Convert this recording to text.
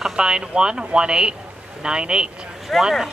Combined 1-1-8-9-8. 1.